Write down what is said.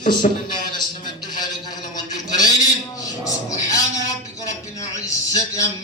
সাল্লাল্লাহু আলাইহি ওয়াসাল্লামের দুফাইলে কবুল মঞ্জুর করে নিন। সুবহান রাব্বিকা রাব্বিল ইজ্জাতি।